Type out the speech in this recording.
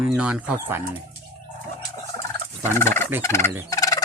นอนเข้าฝันเลย ฝันบอกเลขหวยเลย